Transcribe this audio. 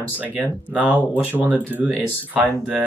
Again. Now what you want to do is find the